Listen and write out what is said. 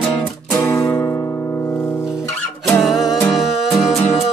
(no speech)